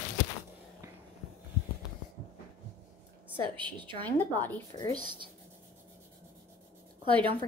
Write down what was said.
So she's drawing the body first. Chloe, don't forget.